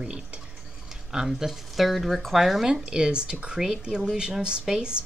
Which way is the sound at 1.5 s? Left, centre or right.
Centre.